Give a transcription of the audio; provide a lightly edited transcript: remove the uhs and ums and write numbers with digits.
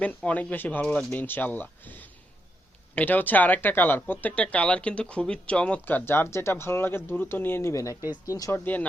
অনেক বেশি ভালো লাগবে ইনশাআল্লাহ। এটা হচ্ছে আর একটা কালার, প্রত্যেকটা কালার কিন্তু খুবই চমৎকার। যার যেটা ভালো লাগে দ্রুত নিয়ে নেবেন, একটা স্ক্রিনশট দিয়ে।